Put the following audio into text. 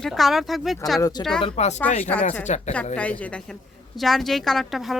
এটা কালার থাকবে চারটা, টোটাল পাঁচটা, এখানে আছে চারটা। চারটা, এই যে দেখেন, যার যেই কালারটা ভালো।